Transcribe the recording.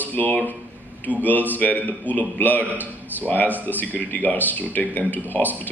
Floor, two girls were in the pool of blood, so I asked the security guards to take them to the hospital.